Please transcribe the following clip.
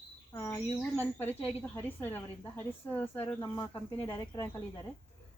ಈ ಊರು ನನ್ನ ಪರಿಚಯ ಆಗಿದ್ದು ಹರೀಶ್ ಸರ್ ಅವರಿಂದ. ಹರೀಶ್ ಸರ್ ನಮ್ಮ ಕಂಪನಿ ಡೈರೆಕ್ಟರ್ ರ್ಯಾಂಕಲ್ಲಿ ಇದ್ದಾರೆ.